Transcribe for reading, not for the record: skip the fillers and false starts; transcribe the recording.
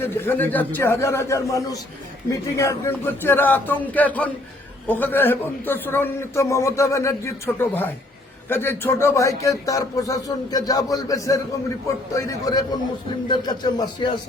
যেখানে যাচ্ছে হাজার হাজার মানুষ মিটিং অ্যাটেন্ড করছে, এরা আতঙ্কে এখন। ওখানে হেমন্ত সোরেন তো মমতা ব্যানার্জির ছোট ভাই, কাজে ছোট ভাইকে তার প্রশাসনকে যা বলবে সেরকম রিপোর্ট তৈরি করে এখন মুসলিমদের কাছে মাসিয়া।